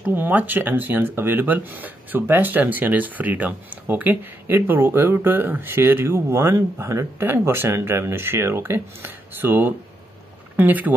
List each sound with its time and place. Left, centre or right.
0.0 s speech: right